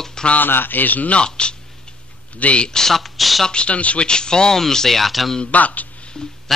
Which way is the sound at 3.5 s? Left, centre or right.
Left.